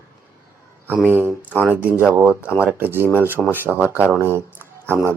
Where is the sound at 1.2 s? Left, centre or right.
Right.